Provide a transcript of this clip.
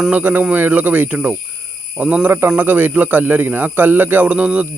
ടണ്ണൊക്കെ മേളിലൊക്കെ wait ഉണ്ടാവും. 1.5 ടണ്ണൊക്കെ വെയിറ്റുള്ള കല്ലായിരിക്കുന്നത്. ആ കല്ലൊക്കെ അവിടെ നിന്ന്.